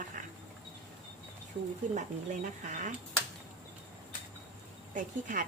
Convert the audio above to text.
ค่ะ ชูขึ้นแบบนี้เลยนะคะ แต่ที่ขาด